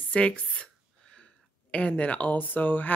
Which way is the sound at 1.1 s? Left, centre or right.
Left.